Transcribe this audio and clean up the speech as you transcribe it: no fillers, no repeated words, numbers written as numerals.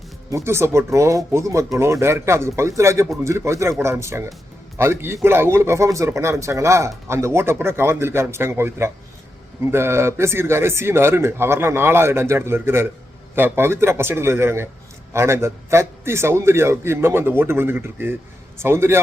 முத்து சப்போர்ட்டரும் பொதுமக்களும் டைரக்டா அதுக்கு பவித்ராக்கே போட்டுன்னு சொல்லி பவித்ராக்கு போட ஆரம்பிச்சிட்டாங்க. அதுக்கு ஈக்குவலாக அவங்களும் பெர்ஃபார்மன்ஸ் பண்ண ஆரம்பிச்சாங்களா, அந்த ஓட்டை பூரா கவர்ந்து இழுக்க ஆரம்பிச்சிட்டாங்க பவித்ரா. இந்த பேசியிருக்காரு சீன் அருண், அவர்லாம் 4வது 5 இடத்துல இருக்கிறாரு. பவித்ரா ஃபர்ஸ்ட் இடத்துல இருக்கிறாங்க. ஆனா இந்த தத்தி சௌந்தர்யாவுக்கு இன்னமும் அந்த ஓட்டு விழுந்துகிட்டு இருக்கு. சௌந்தர்யா.